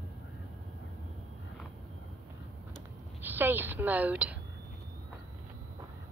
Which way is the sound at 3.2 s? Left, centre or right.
Centre.